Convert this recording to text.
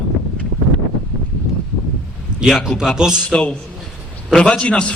Jakub Apostoł prowadzi nas.